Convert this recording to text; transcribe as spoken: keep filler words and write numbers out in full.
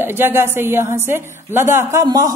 जगह से, यहाँ से लद्दाख का माहौल।